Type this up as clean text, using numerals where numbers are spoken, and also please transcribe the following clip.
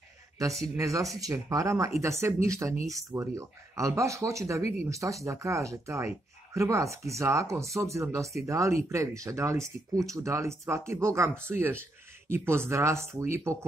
Da si nezasićen parama i da sebi ništa nisi stvorio. Ali baš hoću da vidim šta će da kaže taj hrvatski zakon, s obzirom da ste dali i previše, dali ste kuću, dali ste, a ti Boga psuješ i po zdravstvu, i po.